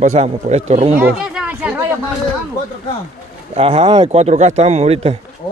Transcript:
Pasamos por estos rumbos. Ajá, el 4K estamos ahorita.